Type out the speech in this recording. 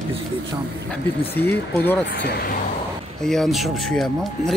Bicyclette jamais. حبيت نسيي القدرات تاعي. هيا نشرب شوية ماء.